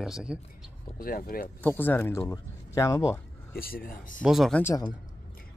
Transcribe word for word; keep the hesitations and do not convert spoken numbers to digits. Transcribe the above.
Aka? To'qqiz yarim so'rayapmiz. To'qqiz yarim ming dollar. Kami bor. Kelishib beramiz. Bozor qancha qildi?